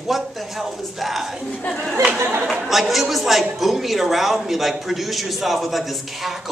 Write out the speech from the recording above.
What the hell was that? Like, it was like booming around me, like produce yourself with like this cackle.